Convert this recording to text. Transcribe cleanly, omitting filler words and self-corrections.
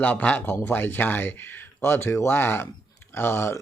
ลาภะของฝ่ายชาย ก็ถือว่า